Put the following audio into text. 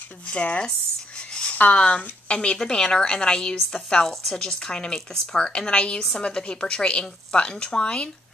This, and made the banner, and then I used the felt to just kind of make this part. And then I used some of the Papertrey Ink button twine.